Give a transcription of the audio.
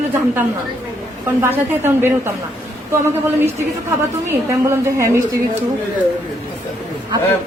জানতাম না, কারণ বাসা থেকে তেমন বের হতাম না। তো আমাকে বলে মিষ্টি কিছু খাবা তুমি? তাই আমি বললাম যে হ্যাঁ মিষ্টি কিছু।